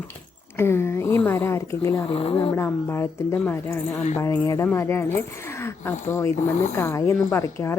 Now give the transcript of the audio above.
ഈ മരം ആർക്കെങ്കിലും അറിയുന്നത് നമ്മുടെ അമ്പാഴത്തിന്റെ മരമാണ്, അമ്പാഴങ്ങയുടെ മരമാണ്. അപ്പോൾ ഇതുമെന്ന് കായൊന്നും പറിക്കാറില്ല.